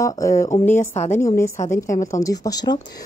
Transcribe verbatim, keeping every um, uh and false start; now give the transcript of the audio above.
أمنية السعداني. أمنية السعداني بتعمل تنظيف بشره.